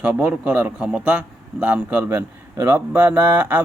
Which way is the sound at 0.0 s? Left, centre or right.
Centre.